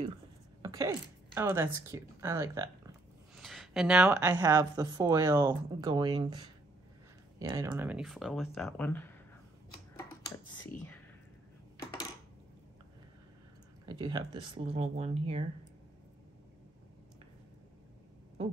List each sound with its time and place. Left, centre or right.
0.6 s speech: centre
3.3 s speech: centre
13.8 s speech: centre